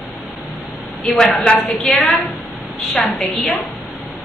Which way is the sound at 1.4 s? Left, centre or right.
Centre.